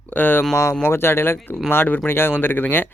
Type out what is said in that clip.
முகச்சாடையில் மாடு விற்பனைக்காக வந்திருக்குதுங்க.